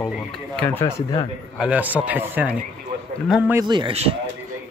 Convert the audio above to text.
كان فاسد هان على السطح الثاني، المهم ما يضيعش.